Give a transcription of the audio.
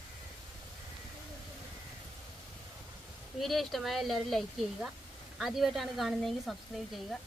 Video ഇഷ്ടമായ എല്ലാവരും like ചെയ്യുക. ആദ്യമായിട്ടാണ് കാണുന്നതെങ്കിൽ സബ്സ്ക്രൈബ് ചെയ്യുക.